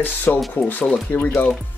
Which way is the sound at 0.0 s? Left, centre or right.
Left.